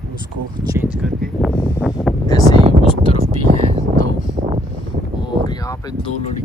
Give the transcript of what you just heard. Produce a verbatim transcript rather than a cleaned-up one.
उसको चेंज करके। ऐसे ही उस तरफ भी है दो, और यहाँ पे दो लड़की।